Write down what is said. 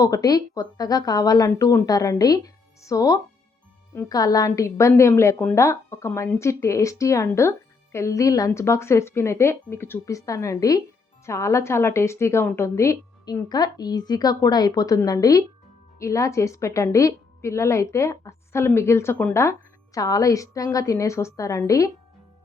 ఒకటి కొత్తగా కావాలంటూ ఉంటారండి. సో ఇంకా అలాంటి ఇబ్బంది ఏం లేకుండా ఒక మంచి tasty and healthy lunch box రెసిపీని అయితే మీకు చూపిస్తానండి. చాలా చాలా టేస్టీగా ఉంటుంది, ఇంకా ఈజీగా కూడా అయిపోతుందండి. ఇలా చేసి పెట్టండి, పిల్లలైతే అస్సలు మిగిల్చకుండా చాలా ఇష్టంగా తినేసి వస్తారండి.